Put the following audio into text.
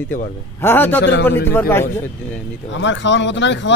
নিতে পারবে। হ্যাঁ হ্যাঁ, যত্ন করে নিতে পারবে, আসবে। অবশ্যই নিতে পারবে। আমার খাওয়ার মতন আমি খাওয়া।